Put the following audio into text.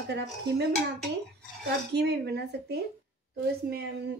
अगर आप घी में बनाते हैं तो आप घी में भी बना सकते हैं। तो इसमें हम